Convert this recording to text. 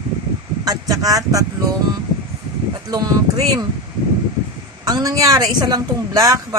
At saka tatlong cream. Ang nangyari, isa lang tong black.